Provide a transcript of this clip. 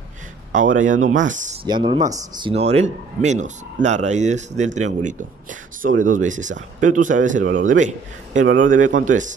Ahora ya no más, ya no el más, sino ahora el menos, la raíz del triangulito, sobre 2 veces A. Pero tú sabes el valor de B. ¿El valor de B cuánto es?